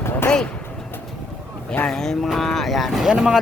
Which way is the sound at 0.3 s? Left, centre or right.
Centre.